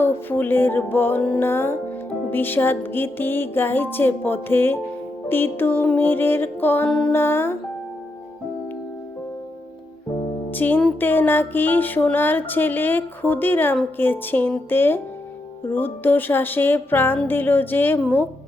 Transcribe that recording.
ফুলের বন্যা, বিষাদ গীতি গাইছে পথে তিতুমীরের কন্যা। চিনতে নাকি সোনার ছেলে ক্ষুদিরামকে চিনতে, রুদ্ধশ্বাসে প্রাণ দিল যে মুক্ত।